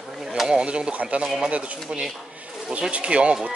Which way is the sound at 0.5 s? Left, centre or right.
Right.